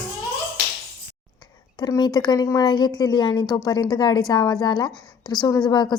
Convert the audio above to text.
तर मी इथं कणिक मळाय घेतलेली आणि तोपर्यंत गाडीचा आवाज आला. तर सोनूचं बघा.